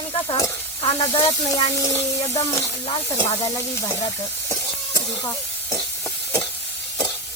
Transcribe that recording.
आणि कसं कांदा जळत नाही आणि एकदम लालसर भाजायला बी भारी राहतं. धुपा.